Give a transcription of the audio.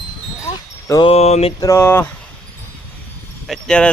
તો મિત્રો, અત્યારે.